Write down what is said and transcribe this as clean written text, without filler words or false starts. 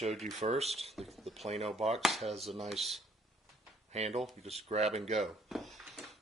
Showed you first. The Plano box has a nice handle. You just grab and go.